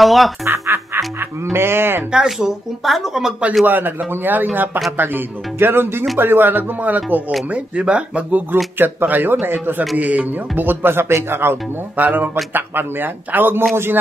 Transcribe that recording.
Ka. Man. Kaso, kung paano ka magpaliwanag na kunyari napakatalino, ganon din yung paliwanag ng mga nagko-comment, di ba? Mag-group chat pa kayo na ito sabihin nyo, bukod pa sa fake account mo, para mapagtakpan mo yan. Tsaka wag mo akong